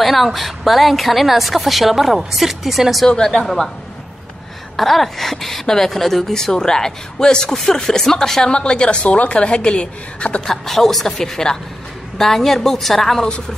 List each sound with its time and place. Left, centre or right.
0.0 s a woman's voice: centre
3.1 s speech: centre
4.7 s a woman's voice: centre; by 10.4 s left
10.4 s a woman's voice: centre